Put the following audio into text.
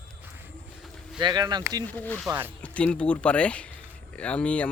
জায়গাটার নাম তিনপুকুর পাড়। তিন পুকুর পাড়ে আমি।